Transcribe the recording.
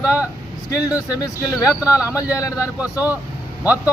Skilled, semi skilled వేతనాలు అమలు చేయాలనే దానికోసం మొత్తం.